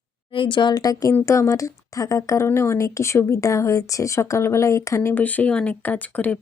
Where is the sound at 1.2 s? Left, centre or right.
Left.